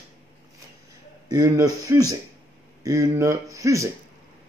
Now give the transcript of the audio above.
Une fusée. Une fusée.